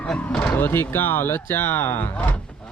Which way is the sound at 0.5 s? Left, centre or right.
Left.